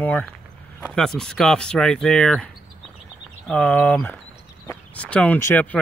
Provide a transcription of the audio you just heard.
More. Got some scuffs right there. Stone chips.